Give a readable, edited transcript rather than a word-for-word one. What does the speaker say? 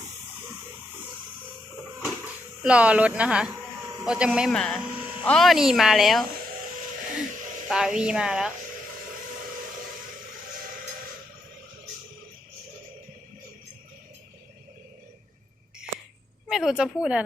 รอรถนะคะ รถยังไม่มา อ๋อ นี่มาแล้ว ปาวีมาแล้ว ไม่รู้จะพูดอะไร